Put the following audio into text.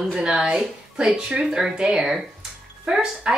And I played Truth or Dare. First, I